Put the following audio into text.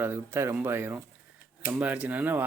அது கொடுத்தா ரொம்ப ஆயிரும். ரொம்ப ஆயிடுச்சுன்னா.